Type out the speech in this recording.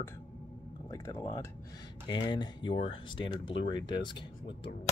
I like that a lot. And your standard Blu-ray disc with the